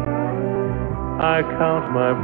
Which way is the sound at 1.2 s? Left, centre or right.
Centre.